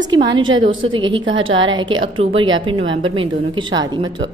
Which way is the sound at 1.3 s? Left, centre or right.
Right.